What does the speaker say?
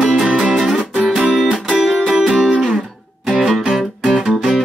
(no speech)